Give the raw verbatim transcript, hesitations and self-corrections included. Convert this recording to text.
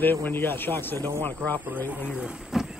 It when you got shocks that don't want to cooperate when you're